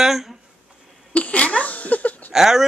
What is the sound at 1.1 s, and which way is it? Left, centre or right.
Speech, left.